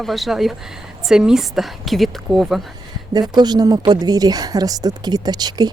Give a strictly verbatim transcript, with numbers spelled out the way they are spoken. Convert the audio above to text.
Вважаю це місто квітковим, де в кожному подвір'ї ростуть квіточки.